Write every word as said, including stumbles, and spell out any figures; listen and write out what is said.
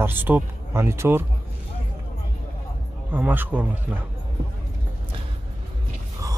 Стоп, монитор ҳамаш кор мекунад.